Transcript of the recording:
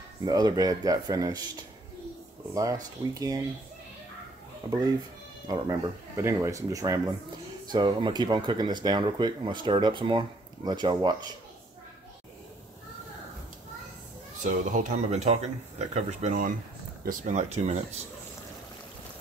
And the other bed got finished last weekend, I believe. I don't remember. But anyways, I'm just rambling. So I'm gonna keep on cooking this down real quick. I'm gonna stir it up some more and let y'all watch. So the whole time I've been talking, that cover's been on. I guess it's been like 2 minutes.